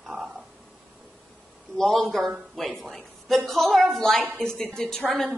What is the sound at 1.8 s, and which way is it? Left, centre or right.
A woman's voice, centre.